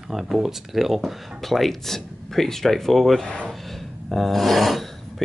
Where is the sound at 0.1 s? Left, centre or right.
Centre.